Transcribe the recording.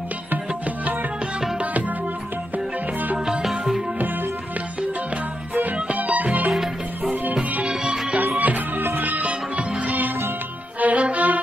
(no speech)